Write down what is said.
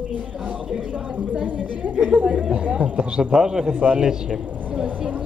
Официальный чек. Даже официальный чек. Все, 7.